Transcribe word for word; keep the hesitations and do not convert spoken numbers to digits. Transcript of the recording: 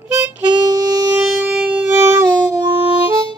(no speech)